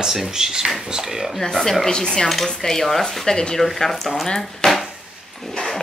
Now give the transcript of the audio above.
Semplicissima boscaiola. Una semplicissima boscaiola. Aspetta che giro il cartone.